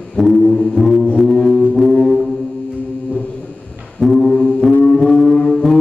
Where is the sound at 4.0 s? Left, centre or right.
Centre.